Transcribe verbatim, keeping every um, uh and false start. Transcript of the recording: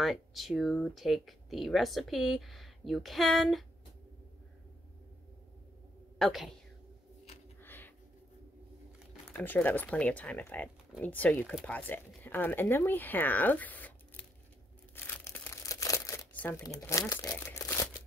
To take the recipe, you can. Okay. I'm sure that was plenty of time if I had, so you could pause it. Um, and then we have something in plastic.